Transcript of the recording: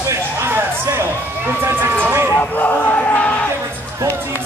Switch onto that scale with 10 seconds remaining. Only 3-point difference. Both teams.